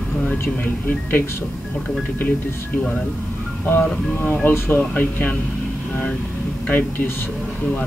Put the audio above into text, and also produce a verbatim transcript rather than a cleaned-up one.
uh, Gmail. It takes automatically this U R L, or uh, also I can uh, type this U R L.